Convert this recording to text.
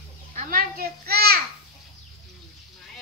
엄마 줄까?